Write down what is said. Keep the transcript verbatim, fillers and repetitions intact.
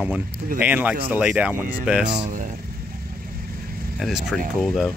One. And likes the lay down ones the best. That is pretty cool though.